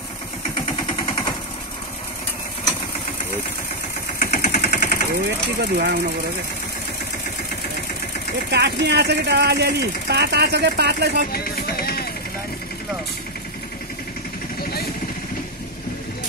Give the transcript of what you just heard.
हो, यतिको धुवा आउनु पर्यो क्या। ए काठ नि आछ कि अलिअलि पात आछ क्या, पातलाई।